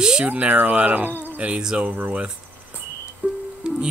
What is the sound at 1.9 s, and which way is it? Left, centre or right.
Speech, right.